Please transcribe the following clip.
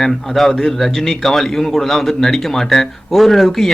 அதாவது ரஜினி, கமல் இவங்க கூடலாம் வந்துட்டு நடிக்க மாட்டேன். ஓரளவுக்கு.